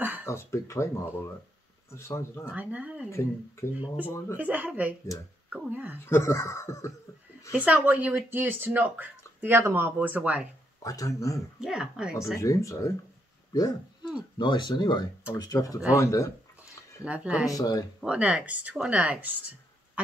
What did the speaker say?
That's a big clay marble, look. The size of that. I know. King marble, is it? Is it heavy? Yeah. Oh, yeah. Is that what you would use to knock the other marbles away? I don't know. Yeah, I think so. I presume so. Yeah. Nice anyway. I was chuffed to find it. Lovely. Gotta say. What next? What next?